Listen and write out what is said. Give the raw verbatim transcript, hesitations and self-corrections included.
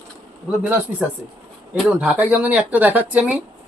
এগুলো blouse piece আছে। এই দেখুন, ঢাকাই জামদানি একটা দেখাচ্ছি আমি।